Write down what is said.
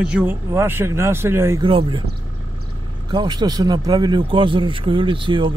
Između vašeg naselja i groblja, kao što su napravili u Kozaračkoj ulici.